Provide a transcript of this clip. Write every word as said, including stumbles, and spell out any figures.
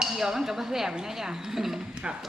เดียวมันก็บ่แซ่บนะจ้ะ ครับ